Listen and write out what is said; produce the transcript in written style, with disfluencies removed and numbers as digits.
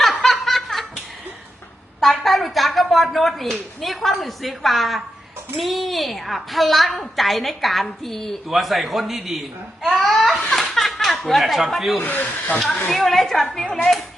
ตั้งแต่รู้จักกับบอสโนดนี่มีความรู้สึกว่ามีพลังใจในการที่ ตัวใส่คนที่ดี เออ คุณอะช็อต feel ช็อต feel เลยช็อต feel เลย